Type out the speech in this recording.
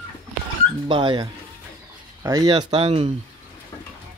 Vaya. Ahí ya están.